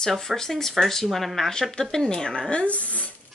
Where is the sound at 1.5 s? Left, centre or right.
Centre.